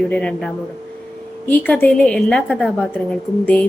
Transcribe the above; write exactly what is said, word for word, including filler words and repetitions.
രണ്ടാമൂഴം. ഈ കഥയിലെ എല്ലാ കഥാപാത്രങ്ങൾക്കും ദേവി.